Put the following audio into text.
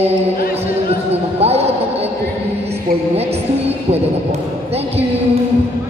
Kung sino gusto na magbayad ng entry fees for next week, pwede na po. Thank you!